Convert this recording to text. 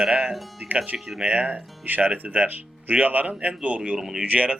Dikkat çekilmeye işaret eder. Rüyaların en doğru yorumunu Yüce Yaratıcı